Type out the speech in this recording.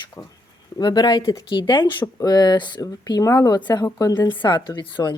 Вибирайте такий день, щоб піймало оцього конденсату від сонця.